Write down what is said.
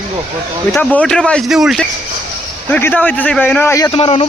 ওইটা বোট রে ভাই, যদি উল্টে। তুমি কিতা কইতে চাইবা এনার আইয়া তোমার অনুভব?